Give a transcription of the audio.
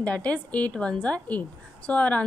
That is 8 ones are 8. So our